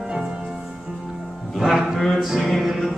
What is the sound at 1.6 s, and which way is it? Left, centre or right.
Music, centre.